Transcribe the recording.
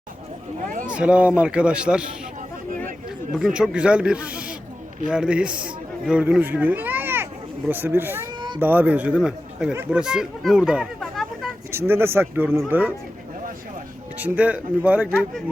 Selam arkadaşlar. Bugün çok güzel bir yerdeyiz. Gördüğünüz gibi burası bir dağa benziyor, değil mi? Evet, burası Nur Dağı. İçinde ne saklıyor Nur Dağı? İçinde mübarek bir